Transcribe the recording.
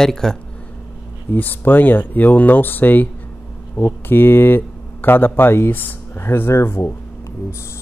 América e Espanha, eu não sei o que cada país reservou.